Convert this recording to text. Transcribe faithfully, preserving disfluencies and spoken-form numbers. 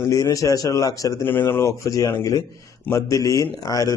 ലീനിന് ശേഷമുള്ള അക്ഷരത്തിന് മേൽ നമ്മൾ വഖഫ് ചെയ്യുകയാണെങ്കിൽ മദ് ലീൻ ആയിരത്തി.